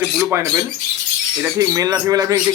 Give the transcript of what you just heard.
Blue pineapple, এটা ঠিক mail না ফিমেল আপনি ঠিক।